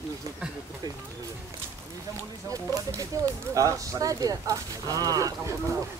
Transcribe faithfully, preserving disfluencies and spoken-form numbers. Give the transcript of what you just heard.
Мне просто хотелось бы в масштабе. А.